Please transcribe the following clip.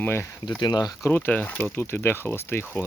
Дитина круте, то тут іде холостий ход.